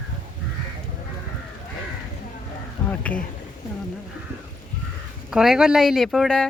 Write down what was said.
Okay, കുറേ കൊല്ലായില്ലേ ഇപ്പോൾ ഇവിടെ?